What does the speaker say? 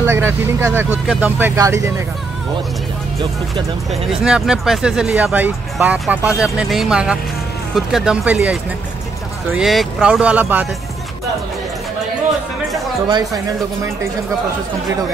लग रहा है, फीलिंग कैसा है खुद के दम पे गाड़ी लेने का? बहुत मजा, जो खुद के दम पे है ना। इसने अपने पैसे से लिया भाई, पापा से अपने नहीं मांगा, खुद के दम पे लिया इसने, तो ये एक प्राउड वाला बात है। तो भाई फाइनल डॉक्यूमेंटेशन का प्रोसेस कंप्लीट हो गया।